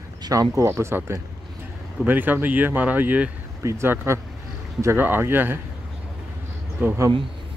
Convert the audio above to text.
शाम को वापस आते हैं। तो मेरे ख्याल में ये हमारा ये पिज़्ज़ा का जगह आ गया है, तो हम।